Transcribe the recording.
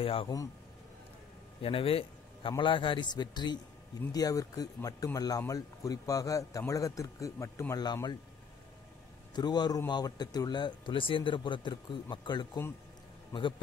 ஆகும். எனவே கமலா ஹாரிஸ் வெற்றி இந்தியாவிற்கு மட்டுமல்லாமல், குறிப்பாக தமிழகத்திற்கு மட்டுமல்லாமல் திருவாரூர் மாவட்டத்தில் உள்ள துளசேந்திரபுரத்திற்கு மக்களுக்கும் மிக.